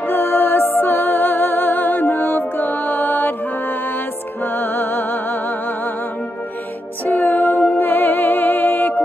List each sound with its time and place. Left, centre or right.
0.0 s music: left
4.4 s music: left
7.1 s music: left